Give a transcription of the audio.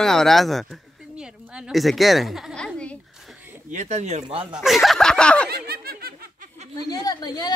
Un abrazo. Este es mi hermano. ¿Y se quieren? Ah, sí. Y esta es mi hermana. Mañana.